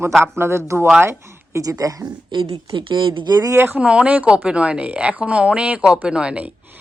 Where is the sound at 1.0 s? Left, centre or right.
Right.